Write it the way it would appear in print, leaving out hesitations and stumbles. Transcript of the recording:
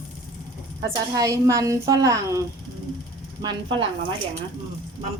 ภาษาไทยมันฝรั่ง มันฝรั่งมาม่าอย่างนะ มัน。